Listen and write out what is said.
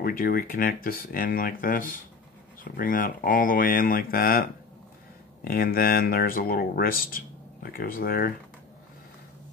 We connect this in like this. So bring that all the way in like that. And then there's a little wrist that goes there.